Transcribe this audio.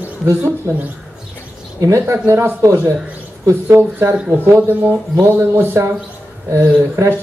Везуть мене. І ми так не раз теж в костьол, в церкву ходимо, молимося.